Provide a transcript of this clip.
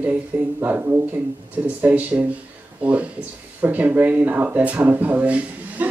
Thing, like walking to the station or it's freaking raining out there kind of poem.